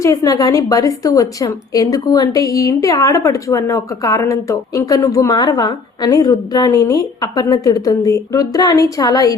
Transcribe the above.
చేసినా గానీ భరిస్తూ వచ్చాం. ఎందుకు అంటే ఈ ఇంటి ఆడపడుచు అన్న ఒక కారణంతో. ఇంకా నువ్వు మారవా అని రుద్రాణిని అపర్ణ తిడుతుంది. రుద్రాణి చాలా